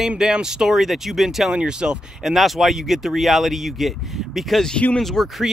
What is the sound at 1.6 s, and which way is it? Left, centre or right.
Speech, centre.